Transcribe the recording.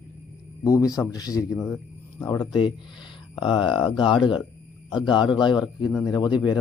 ഭൂമി സംരക്ഷിച്ചിരിക്കുന്നത്. അവിടുത്തെ ഗാർഡുകളായി വർക്ക് ചെയ്യുന്ന നിരവധി പേരെ.